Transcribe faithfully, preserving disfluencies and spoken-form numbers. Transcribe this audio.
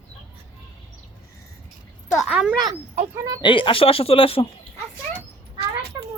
তো আমরা এখানে এই আসো আসো, চলে আসো। আছে আর একটা।